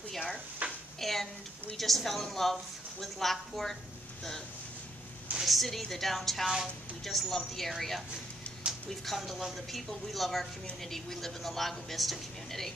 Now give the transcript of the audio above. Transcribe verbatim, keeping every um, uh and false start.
We are, and we just fell in love with Lockport, the, the city, the downtown. We just love the area. We've come to love the people. We love our community. We live in the Lago Vista community.